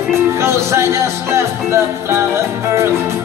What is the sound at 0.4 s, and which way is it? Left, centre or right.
Music, right.